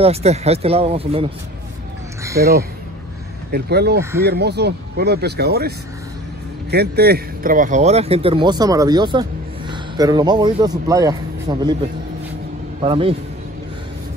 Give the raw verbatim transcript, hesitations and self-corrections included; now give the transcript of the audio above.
A este, a este lado más o menos. Pero el pueblo muy hermoso, pueblo de pescadores, gente trabajadora, gente hermosa, maravillosa. Pero lo más bonito es su playa, San Felipe, para mí.